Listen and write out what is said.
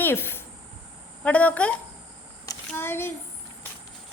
അലിഫ്. ഇവിടെ നോക്ക്. അലിഫ്.